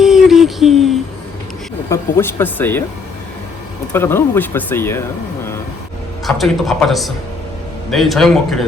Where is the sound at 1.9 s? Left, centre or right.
Centre.